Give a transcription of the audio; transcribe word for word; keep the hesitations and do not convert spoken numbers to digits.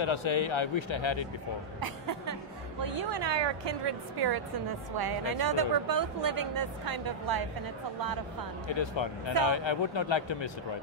That I say I wished I had it before. Well, you and I are kindred spirits in this way, and I know that That's true. We're both living this kind of life, and it's a lot of fun. It is fun, and So- I, I would not like to miss it right.